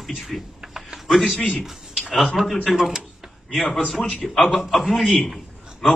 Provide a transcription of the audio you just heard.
Впечатление. В этой связи рассматривается ли вопрос не об отсрочке, а об обнулении.